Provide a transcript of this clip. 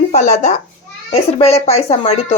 Simple ಆದ ಹೆಸರುಬೇಳೆ ಪಾಯಸ ಮಾಡಿ.